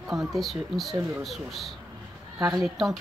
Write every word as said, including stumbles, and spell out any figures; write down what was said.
Compter sur une seule ressource. Par les temps.